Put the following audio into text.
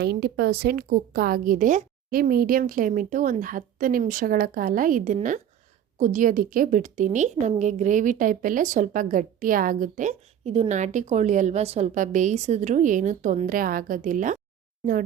90% cook ಆಗಿದೆ. ಇಲ್ಲಿ medium flame ಇಟ್ಟು ಒಂದು 10 ನಿಮಿಷಗಳ ಕಾಲ ಇದನ್ನು ಕುದಿಯೋದಕ್ಕೆ ಬಿಡ್ತೀನಿ. ನಮಗೆ ಗ್ರೇವಿ ಟೈಪಲ್ಲೇ ಸ್ವಲ್ಪ ಗಟ್ಟಿ ಆಗುತ್ತೆ. ಇದು ನಾಟಿ ಕೋಳಿ ಅಲ್ವಾ, ಸ್ವಲ್ಪ ಬೇಯಿಸಿದ್ರೂ ಏನೂ ತೊಂದರೆ ಆಗೋದಿಲ್ಲ. ನೋಡಿ.